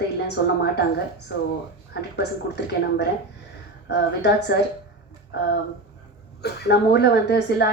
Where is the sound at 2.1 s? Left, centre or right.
Left.